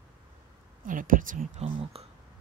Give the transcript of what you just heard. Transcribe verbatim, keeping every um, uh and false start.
Ale bardzo mi pomógł.